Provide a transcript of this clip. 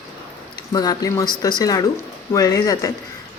बघा, आपले मस्त असे लाडू वळले जात आहेत.